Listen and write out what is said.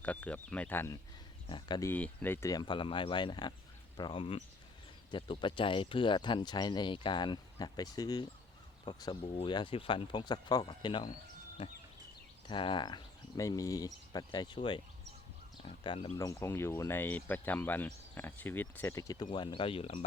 ก็เกือบไม่ทัน ก็ดีได้เตรียมผลไม้ไว้นะฮะพร้อม จตุปัจจัยเพื่อท่านใช้ในการไปซื้อ พวกสบู่ยาสีฟันผงซักฟอกพี่น้องนะ ถ้าไม่มีปัจจัยช่วย การดำรงคงอยู่ในประจำวันชีวิตเศรษฐกิจทุกวันก็อยู่ลำบาก